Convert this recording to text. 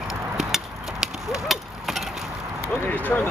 We can just turn the